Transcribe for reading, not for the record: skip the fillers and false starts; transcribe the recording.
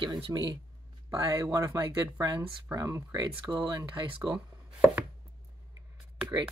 Given to me by one of my good friends from grade school and high school. The great